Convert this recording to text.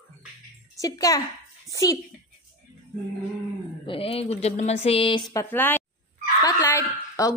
Sit ka. Sit. Eh, good job naman si Spotlight. Spotlight. Oh.